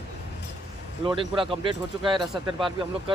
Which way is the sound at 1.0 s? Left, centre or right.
Centre.